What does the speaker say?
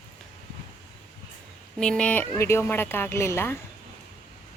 ನಿನ್ನೆ ವಿಡಿಯೋ ಮಾಡೋಕ್ಕಾಗಲಿಲ್ಲ.